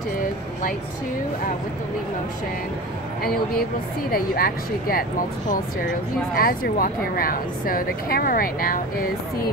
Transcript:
Light 2 with the LeapMotion, and you'll be able to see that you actually get multiple stereo views as you're walking around. So the camera right now is seeing